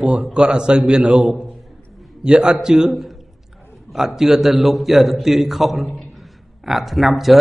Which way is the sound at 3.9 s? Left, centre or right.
Centre.